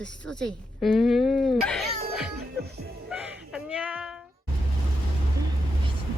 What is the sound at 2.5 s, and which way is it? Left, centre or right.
Music, right.